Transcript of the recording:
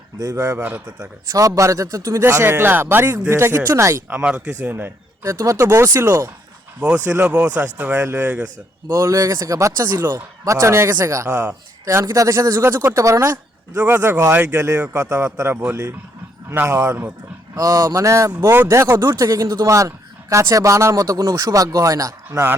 দুই ভাই ভারতে থাকে। সব ভারতে। তো তুমি দেশে একলা, বাড়ি ভিটা কিচ্ছু নাই? আমার কিছুই নাই। তা তোমার তো বউ ছিল। বউ ছিল, বউ স্বাস্থ্য ভাই লয়ে গেছে। বউ লয়ে গেছে গা, বাচ্চা ছিল, বাচ্চা নিয়ে গেছে গা। হ্যাঁ। তো এখন কি তাদের সাথে যোগাযোগ করতে পারো না? যোগাযোগ হয়, গেলে কথাবার্তা বলি, না হওয়ার মতো। ও, মানে বউ দেখো দূর থেকে, কিন্তু তোমার কাছে বা আনার মতো কোনো সৌভাগ্য হয় না। না।